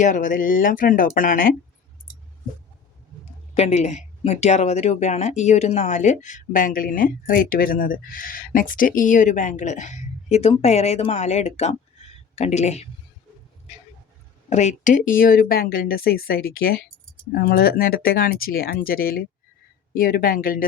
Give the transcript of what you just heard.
60. എല്ലാം front open ആണ്. കണ്ടില്ലേ? 160 രൂപയാണ് ഈ ഒരു 4 ബാങ്കിളിന് റേറ്റ് വരുന്നത്. നെക്സ്റ്റ് ഈ ഒരു ബാങ്കിള്, ഇതും പെയർ ചെയ്ത് മാല എടുക്കാം. കണ്ടില്ലേ? റേറ്റ് ഈ ഒരു ബാങ്കിളിന്റെ സൈസ് ആയിരിക്കേ. നമ്മൾ നേരത്തെ കാണിച്ചില്ലേ 5.5-ൽ ഈ ഒരു ബാങ്കിളിന്റെ.